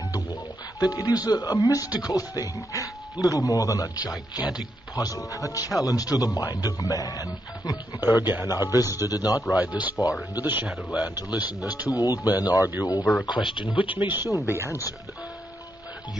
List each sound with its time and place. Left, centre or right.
0.7 s speech: left
4.4 s speech: centre
4.9 s speech: left
8.0 s speech: right
8.5 s speech: left
9.6 s speech: centre
11.9 s speech: left
13.0 s speech: centre
13.6 s speech: left
13.9 s speech: right
14.7 s speech: left